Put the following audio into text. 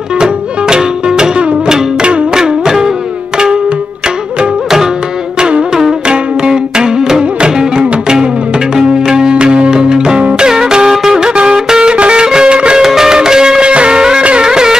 (no speech)